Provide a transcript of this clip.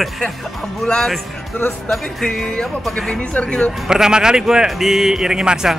Ambulans, terus tapi di apa pakai finisher gitu. Pertama kali gue diiringi Marshal.